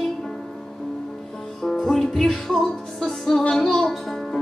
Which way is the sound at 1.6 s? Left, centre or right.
Centre.